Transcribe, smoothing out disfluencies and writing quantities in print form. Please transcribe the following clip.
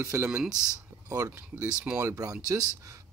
Filaments or the small branches.